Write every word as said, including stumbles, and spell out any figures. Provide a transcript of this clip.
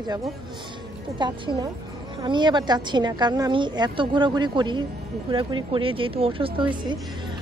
যাব। তো চাচ্ছি না, আমি আবার চাচ্ছি না, কারণ আমি এত ঘোরাঘুরি করি, ঘোরাঘুরি করে যেহেতু অসুস্থ হয়েছি।